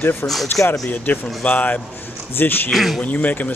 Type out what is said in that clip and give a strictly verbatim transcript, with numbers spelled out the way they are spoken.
Different. It's got to be a different vibe this year when you make a mistake.